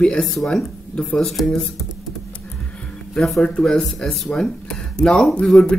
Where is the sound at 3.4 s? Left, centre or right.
Centre.